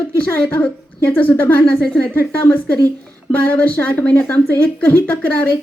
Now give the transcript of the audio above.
की शाळेत आहोत याचं सुद्धा भान असायचं नाही. थट्टा मस्करी 12 वर्ष 8 महिन्यात आमचं एकही तक्रार.